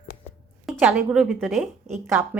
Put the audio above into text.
এই চালের গুঁড়োর ভিতরে এই কাপ।